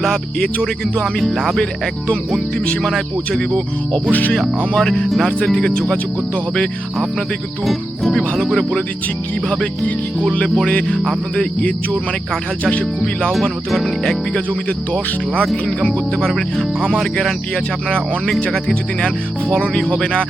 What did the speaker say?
লাভ এচরে কিন্তু আমি লাভের একদম অন্তিম সীমানায় পৌঁছে দিব। অবশ্যই আমার নার্সারি থেকে যোগাযোগ করতে হবে। আপনাদের কিন্তু খুবই ভালো করে বলে দিচ্ছি কিভাবে কি কি করলে পরে আপনাদের এঁচোড় মানে কাঁঠাল চাষে খুবই লাভবান হতে পারবেন। 1 বিঘা জমিতে 10 লাখ ইনকাম করতে পারবেন, আমার গ্যারান্টি আছে। আপনারা অনেক জায়গা থেকে যদি নেন ফলনই হবে না।